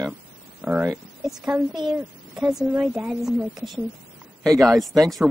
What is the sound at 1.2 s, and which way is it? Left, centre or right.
Speech, centre.